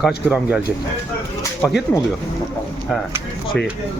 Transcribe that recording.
Kaç gram gelecek? Paket mi oluyor? He, şeyi.